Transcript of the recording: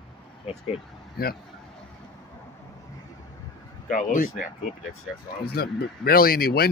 That's good. Yeah. Got a little snap to it, but that's There's not barely any wind.